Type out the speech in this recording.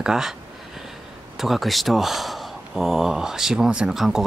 か戸隠と渋温泉の観光。